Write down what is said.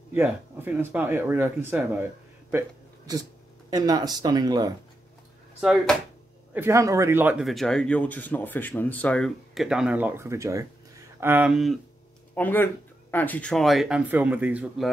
Yeah, I think that's about it really I can say about it. But just in that, a stunning lure. So if you haven't already liked the video, you're just not a fishman, so get down there and like the video. I'm going to actually try and film with these